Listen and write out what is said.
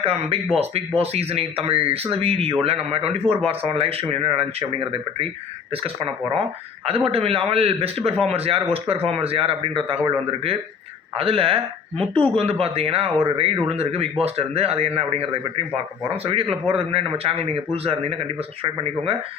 வணக்கம். Bigg Boss season 8 Tamil. இந்த வீடியோவில் நம்ம 24/7 லைவ் ஸ்ட்ரீம் என்ன நடந்துச்சு அப்படிங்கிறத பற்றி டிஸ்கஸ் பண்ண போகிறோம். அது மட்டும் இல்லாமல் பெஸ்ட் பெர்ஃபார்மர்ஸ் யார், ஒஸ்ட் பெர்ஃபார்மர்ஸ் யார் அப்படின்ற தகவல் வந்திருக்கு. அதில் முத்துவுக்கு வந்து பார்த்தீங்கன்னா ஒரு ரெய்டு விழுந்திருக்கு பிக் பாஸ்லேருந்து. அது என்ன அப்படிங்கிறத பற்றியும் பார்க்க போகிறோம். ஸோ வீடியோக்குள்ள போகிறதுக்கு முன்னாடி நம்ம சேனல் நீங்கள் புதுசாக இருந்தீங்கன்னா கண்டிப்பாக சப்ஸ்கிரைப் பண்ணிக்கோங்க.